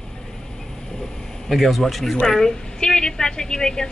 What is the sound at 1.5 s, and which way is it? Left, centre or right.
A man's voice, centre.